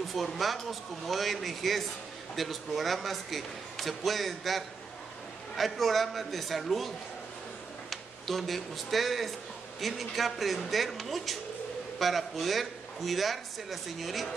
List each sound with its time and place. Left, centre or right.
0.1 s a man's voice: centre
7.9 s a man's voice: centre